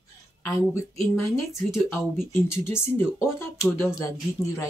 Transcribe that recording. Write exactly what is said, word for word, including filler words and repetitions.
I will be in my next video, I will be introducing the other products that Whitney Wright.